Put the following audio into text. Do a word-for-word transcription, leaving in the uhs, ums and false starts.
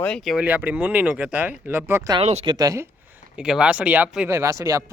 હોય કે ઓલી આપણી મુન્નીનું કહેતા હોય, લગભગ તો આણું જ કહેતા હે. એ કે વાસળી આપવી ભાઈ, વાસળી આપવી.